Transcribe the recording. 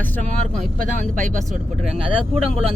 கஷ்டமாக இருக்கும். இப்போ தான் வந்து பைபாஸ் ரோடு போட்டிருக்காங்க. அதாவது கூடங்குளம்.